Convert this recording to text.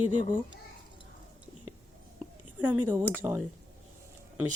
দেবো। এবার আমি দেবো জল। আমি।